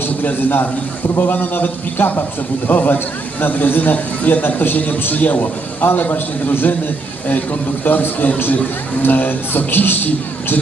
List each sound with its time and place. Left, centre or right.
0.2 s a man's voice: left